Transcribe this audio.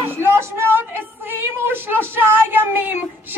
323 ימים.